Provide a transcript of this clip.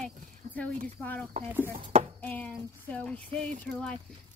And so we just bottle fed her, and so we saved her life.